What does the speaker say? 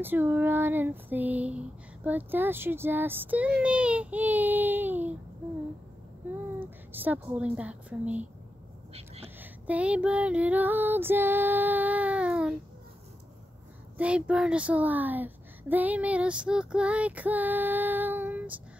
To run and flee, but that's your destiny. Stop holding back from me. They burned it all down. They burned us alive. They made us look like clowns.